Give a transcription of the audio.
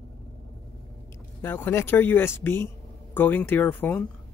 Now connect your USB going to your phone.